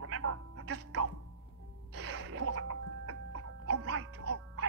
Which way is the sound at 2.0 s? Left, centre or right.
Right.